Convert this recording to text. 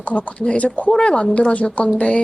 것 같거든요. 이제 코를 만들어줄 건데.